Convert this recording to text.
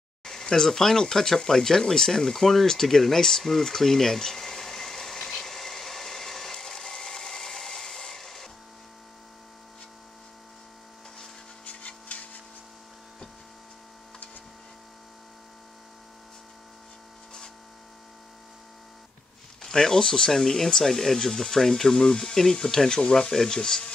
As a final touch-up, I gently sand the corners to get a nice smooth clean edge. I also sand the inside edge of the frame to remove any potential rough edges.